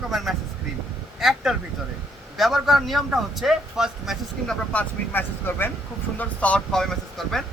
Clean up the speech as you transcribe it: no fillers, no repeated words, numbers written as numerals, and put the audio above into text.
রকমের message cream একটার ভিতরে। ব্যবহার করার নিয়মটা হচ্ছে, ফার্স্ট ম্যাসেজ ক্রিমটা আপনারা 5 মিনিট ম্যাসেজ করবেন, খুব সুন্দর সফট ভাবে ম্যাসেজ করবেন।